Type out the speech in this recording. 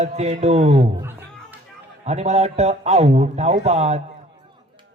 चेंडू आणि मला वाटतं आउट, धावबाद.